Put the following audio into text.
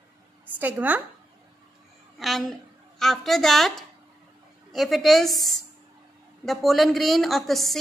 stigma. And after that, if it is the pollen grain of the